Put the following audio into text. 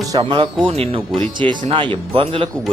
శ్రమలకు నిన్ను గురి చేసినా, ఇబ్బందులకు గురి